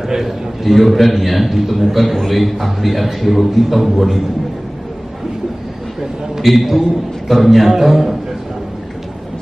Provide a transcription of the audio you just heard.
Di Yordania ditemukan oleh ahli arkeologi tahun 2000. Itu ternyata.